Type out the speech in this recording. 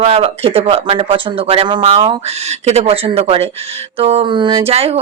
খেতে মানে পছন্দ করে, আমার মাও খেতে পছন্দ করে। তো যাই হোক।